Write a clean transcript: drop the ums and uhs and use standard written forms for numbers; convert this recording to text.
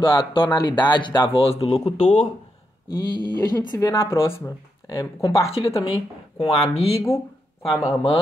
A tonalidade da voz do locutor. E a gente se vê na próxima. Compartilha também com um amigo, com a mamãe.